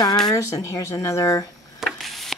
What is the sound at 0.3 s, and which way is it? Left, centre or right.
Speech, left.